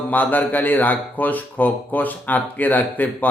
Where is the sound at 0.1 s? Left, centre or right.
Left.